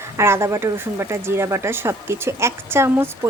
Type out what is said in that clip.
আর আদা বাটা, রসুন বাটা, জিরা বাটা সব কিছু এক চামচ।